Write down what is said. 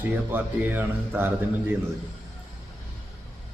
പാർട്ടിയെയാണ് താരതമ്യം ചെയ്യുന്നത്.